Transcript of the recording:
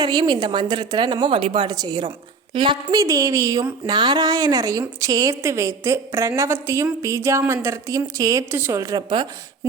இந்த மந்திரத்தில் நம்ம வழிபாடு செய்கிறோம். லக்ஷ்மி தேவியையும் நாராயணரையும் சேர்த்து வைத்து பிரணவத்தையும் பீஜா மந்திரத்தையும் சேர்த்து சொல்கிறப்ப.